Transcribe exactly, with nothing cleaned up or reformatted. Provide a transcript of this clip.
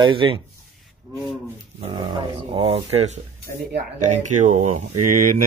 Advertising. Hmm. Uh, okay. Ini Thank you. Ini.